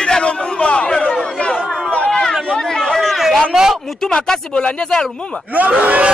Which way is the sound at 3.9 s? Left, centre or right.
Centre.